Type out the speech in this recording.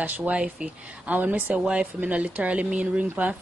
Wifey. And when mi seh wifey, mi nuh literally mean ring pon